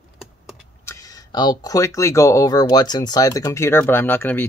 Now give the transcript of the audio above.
I'll quickly go over what's inside the computer, but I'm not going to be